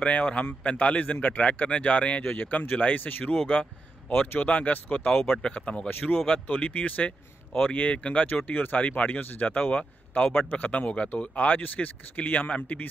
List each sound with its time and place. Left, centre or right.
0.0 s speech: left
5.9 s speech: left
8.4 s speech: left